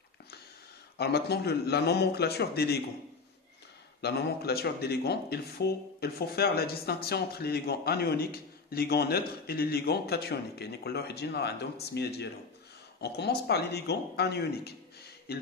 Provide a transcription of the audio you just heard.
Alors maintenant, la nomenclature des ligands. La nomenclature des ligands, il faut faire la distinction entre les ligands anioniques, ligands neutres et les ligands cationiques. يعني كل واحد عندهم التسمية ديالهم. On commence par les ligands anioniques.